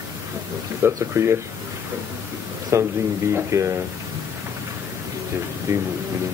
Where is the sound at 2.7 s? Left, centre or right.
Right.